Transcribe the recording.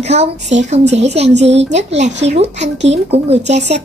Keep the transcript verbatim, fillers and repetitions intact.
Không, sẽ không dễ dàng gì, nhất là khi rút thanh kiếm của người cha.